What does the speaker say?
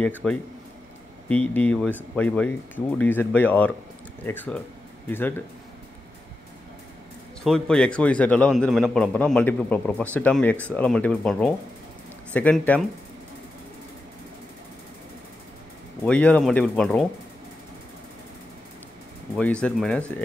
Dx by P dy by Q dz by R x z. So இப்போ X Y Z எல்லாம் வந்து நம்ம என்ன பண்ண போகிறோம்? மல்டிபிள் பண்ண போகிறோம். First term X எல்லாம் மல்டிபிள் பண்ணுறோம். செகண்ட் டேர்ம் ஒய்யால் மல்டிபிள் பண்ணுறோம். Y z minus.